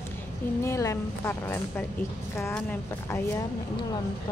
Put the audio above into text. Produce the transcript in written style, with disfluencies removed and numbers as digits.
Ini lemper, lemper ikan, lemper ayam, ini lontong.